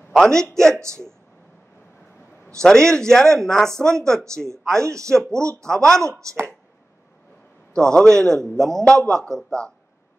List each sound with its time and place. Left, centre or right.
0.2 s speech: centre
0.7 s speech: right
2.6 s speech: centre
4.8 s a man's voice: right
5.6 s speech: centre
6.2 s a man's voice: right
7.7 s speech: centre